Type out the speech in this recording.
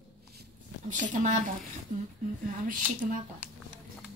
I'm shaking my butt. I'm shaking my butt.